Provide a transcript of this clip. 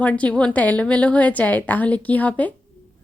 আমার জীবনটা এলোমেলো হয়ে যায়, তাহলে কি হবে?